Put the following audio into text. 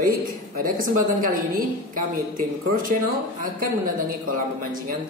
Baik, pada kesempatan kali ini kami tim Core Channel akan mendatangi kolam pemancingan.